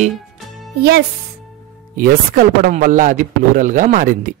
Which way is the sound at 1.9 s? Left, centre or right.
Right.